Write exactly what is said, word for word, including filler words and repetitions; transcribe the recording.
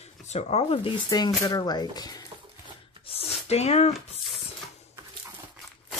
So all of these things that are like stamps.